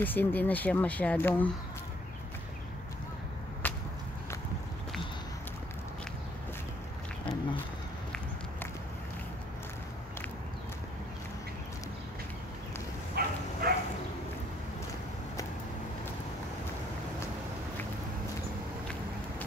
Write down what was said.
Hindi na siya masyadong ano.